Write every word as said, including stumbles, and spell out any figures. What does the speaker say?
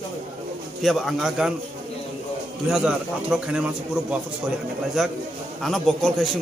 Phiya ang a gan দুই হাজার আঠারো খাইনাই মানসি পুরো বাফুর sorry hamya khlaijak ano bo call khai.